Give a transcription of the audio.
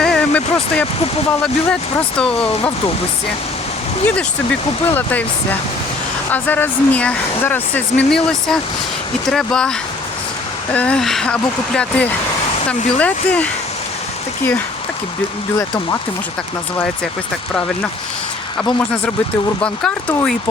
Ми просто, я б купувала білет просто в автобусі. Їдеш собі, купила та й все. А зараз ні, зараз все змінилося і треба або купляти там білети, такі білетомати, може, так називається, якось так правильно. Або можна зробити урбан-карту і по